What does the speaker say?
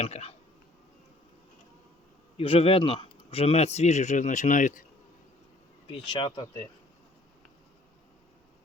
І вже видно, вже мед свіжий, вже починають печатати.